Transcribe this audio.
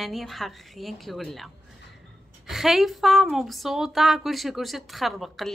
الحقيقيين كي ولاو. خايفة، مبسوطة، كلشي كلشي تخربق.